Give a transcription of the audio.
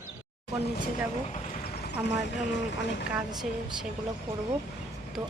নিচে যাব, আমার অনেক কাজ আছে, সেগুলো করব। তো।